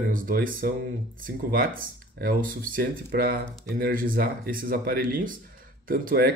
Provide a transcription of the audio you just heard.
Os dois são 5 watts, é o suficiente para energizar esses aparelhinhos. Tanto é